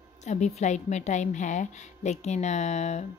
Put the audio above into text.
अभी फ़्लाइट में टाइम है, लेकिन।